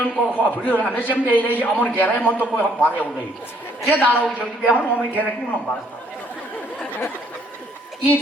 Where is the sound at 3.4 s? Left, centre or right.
Left.